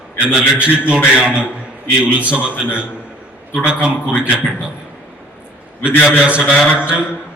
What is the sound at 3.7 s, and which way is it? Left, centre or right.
Speech, right.